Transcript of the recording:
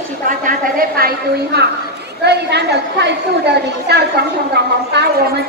是大家在咧排队哈，所以咱就快速的领到总统的红包，我们。